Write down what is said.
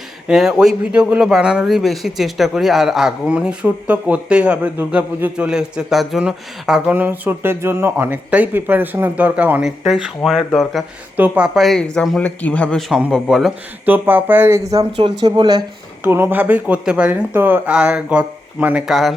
ওই ভিডিওগুলো বানানোরই বেশি চেষ্টা করি। আর আগমনী শ্যুট তো করতেই হবে, দুর্গাপুজো চলে এসছে, তার জন্য আগমনী শ্যুটের জন্য অনেকটাই প্রিপারেশনের দরকার, অনেকটাই সময়ের দরকার। তো পাপায়ের এক্সাম হলে কিভাবে সম্ভব বলো? তো পাপায়ের এক্সাম চলছে বলে কোনোভাবেই করতে পারিনি। তো আর মানে কাল।